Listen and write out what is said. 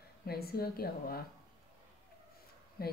Ngày xưa kiểu ngày.